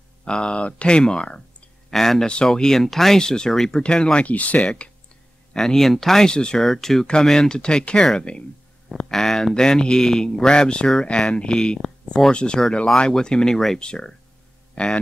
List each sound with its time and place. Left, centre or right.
0.2 s speech: centre
5.5 s speech: centre
6.6 s speech: centre
8.8 s speech: centre